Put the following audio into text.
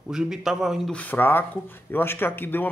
O gibi tava indo fraco. Eu acho que aqui deu uma